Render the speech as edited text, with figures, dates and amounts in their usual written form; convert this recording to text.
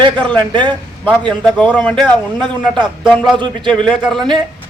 విలేకరులు అంటే మాకు ఎంత గౌరవం అంటే ఉన్నది ఉన్నట్టు అద్దంలా చూపించే విలేకరులని.